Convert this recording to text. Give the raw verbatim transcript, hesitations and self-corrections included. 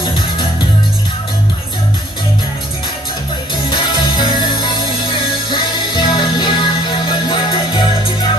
(no speech)